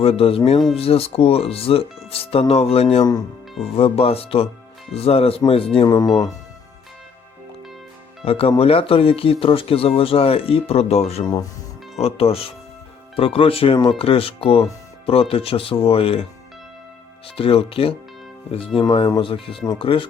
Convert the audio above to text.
Видозмін в зв'язку з встановленням Webasto. Зараз ми знімемо акумулятор, який трошки заважає, і продовжимо. Отож, прокручуємо кришку проти часової стрілки, знімаємо захисну кришку.